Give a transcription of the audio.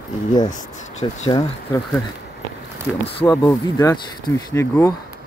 Jest trzecia, trochę ją słabo widać w tym śniegu.